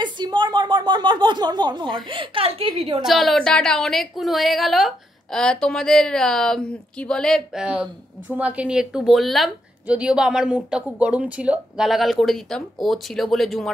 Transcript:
এসছি, মর মর মর মর মর মর মর মর মর, কালকে ভিডিও না। চলো টাটা, অনেকক্ষণ হয়ে গেল। তোমাদের কি বলে, ঝুমাকে নিয়ে একটু বললাম, যদিও বা আমার মুডটা খুব গরম ছিল, গালাগাল করে দিতাম, ও ছিল বলে ঝুমার।